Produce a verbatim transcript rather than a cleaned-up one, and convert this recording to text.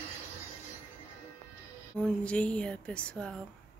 Bom dia, pessoal.